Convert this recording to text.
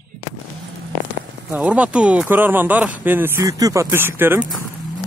Урматтуу көрөрмандар, менин сүйүктүү подписчиктерим.